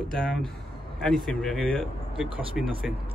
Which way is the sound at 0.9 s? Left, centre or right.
Centre.